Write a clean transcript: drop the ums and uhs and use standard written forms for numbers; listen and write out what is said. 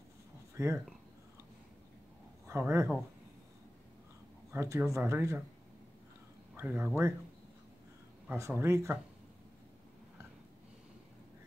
Pie, Cabejo, Castillo de Arriba, Mayagüez, Mazoриca.